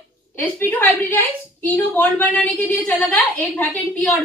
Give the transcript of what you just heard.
sp2 hybridise, तीनों bond बनाने के लिए चला गया, एक वैकेंट पी।